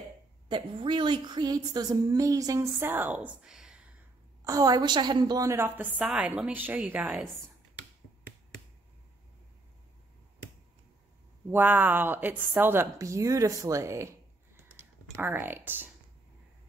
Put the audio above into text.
That really creates those amazing cells. Oh, I wish I hadn't blown it off the side. Let me show you guys. Wow, it celled up beautifully. All right.